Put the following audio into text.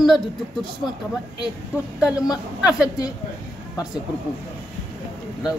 De Dr Ousmane Kaba est totalement affecté par ses propos.